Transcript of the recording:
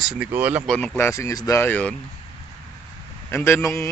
Hindi ko alam kung anong klaseng isda yon. And then nung